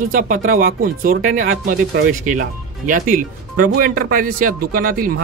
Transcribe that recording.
बाजूचा पत्रा वाकून चोरट्याने आतमध्ये प्रवेश केला. यातील प्रभू एंटरप्राइजेस या दुकानातील.